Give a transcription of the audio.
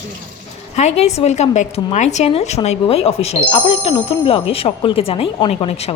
Hi guys, welcome back to my channel Sonai Bubai official. আবার একটা নতুন ব্লগে সকলকে জানাই অনেক অনেক স্বাগত।